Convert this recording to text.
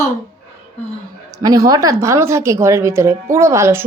মানে হঠাৎ ভালো থাকে ঘরের ভিতরে, পুরো ভালো।